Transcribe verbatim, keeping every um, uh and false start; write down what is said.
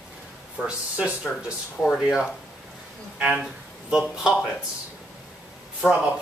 For Sister Discordia and the puppets from a.